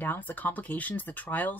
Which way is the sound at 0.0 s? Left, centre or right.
Left.